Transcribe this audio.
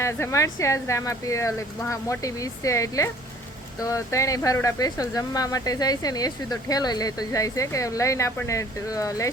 જમાડશે આજ રામાપીર મોટી બીજ છે એટલે. તો ત્રણેય ભારુડા સ્પેશિયલ જમવા માટે જાય છે ને યશવી તો ઠેલો લેતો જાય છે કે લઈને આપણને.